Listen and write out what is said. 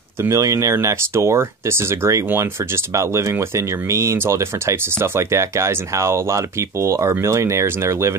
The Millionaire Next Door. This is a great one for just about living within your means, all different types of stuff like that, guys, and how a lot of people are millionaires and they're living